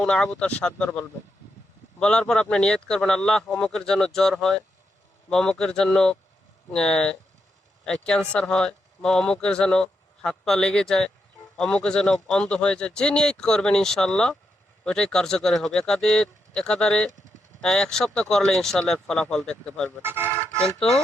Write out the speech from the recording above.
আবতার 7 বার বলবেন। বলার পর আপনি নিয়ত করবেন, আল্লাহ অমুকের জন্য জ্বর হয় বা অমুকের জন্য ক্যান্সার হয় বা অমুকের যেন হাত পা লেগে যায়, অমুকের যেন অন্ধ হয়ে যায়, যে নিয়ত করবেন ইনশাল্লাহ ওইটাই কার্যকরী হবে। একাধারে এক সপ্তাহ করলে ইনশাল্লাহ ফলাফল দেখতে পারবেন। কিন্তু।